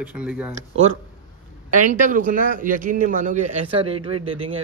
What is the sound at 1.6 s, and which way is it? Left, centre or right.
A man's voice, right.